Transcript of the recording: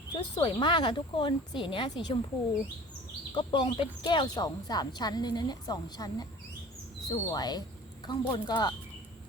ชุดสวยมากอะทุกคนสีเนี้ยสีชมพู กระโปรงเป็นแก้วสองสามชั้นเลยนะเนี่ยสองชั้นเนี่ย สวยข้างบนก็